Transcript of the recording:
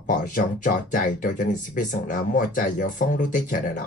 Bỏ rong trò chạy cho nên sẽ biết rằng là mua chạy vào phong lúc tết chờ đó.